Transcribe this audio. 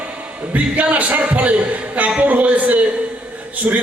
বিজ্ঞান আসার ফলে কাপড় হয়েছে, চুড়ি।